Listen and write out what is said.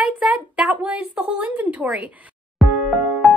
That, that was the whole inventory.